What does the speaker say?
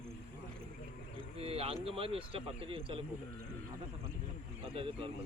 இது அங்கே மாதிரி வச்சுட்டா 10 அடி வச்சாலே போதும். 10 அடி பிளான்.